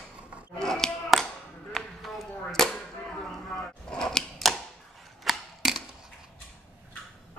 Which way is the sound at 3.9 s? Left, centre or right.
Centre.